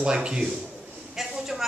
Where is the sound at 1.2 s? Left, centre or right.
Centre.